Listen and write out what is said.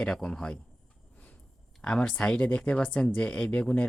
এরকম হয়। আমার সাইডে দেখতে পাচ্ছেন যে এই বেগুনের।